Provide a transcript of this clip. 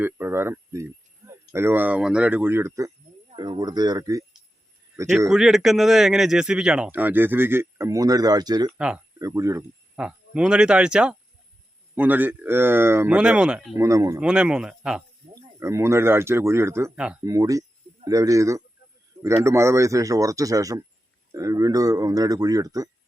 പ്രകാരം ചെയ്യും. അതിൽ 1.5 അടി കുഴിയെടുത്ത് കൊടുത്ത് ഇറക്കി വെച്ച്. ഈ കുഴി എടുക്കുന്നത് എങ്ങനെ, JCBക്കാണോ? JCBക്ക് 3 അടി താഴ്ചയിൽ കുഴിയെടുക്കും. 3 അടി താഴ്ച. 3 അടി. 3 3. 3 3. 3 3. 3 അടി താഴ്ചയിൽ കുഴിയെടുത്ത് മൂടി ലെവൽ ചെയ്ത് 2 മഴ പെയ്ത ശേഷം ഉറച്ച ശേഷം വീണ്ടും 1.5 അടി കുഴിയെടുത്ത്.